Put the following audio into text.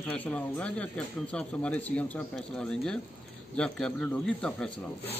फैसला होगा जब कैप्टन साहब हमारे सीएम साहब फैसला लेंगे, जब कैबिनेट होगी तब फैसला होगा।